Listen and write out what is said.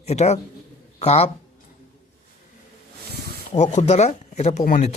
এটা কাপ অক্ষর দ্বারা এটা প্রমাণিত।